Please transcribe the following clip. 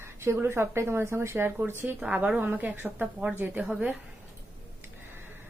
সেগুলো সবটাই তোমাদের সঙ্গে শেয়ার করছি। তো আবারও আমাকে এক সপ্তাহ পর যেতে হবে।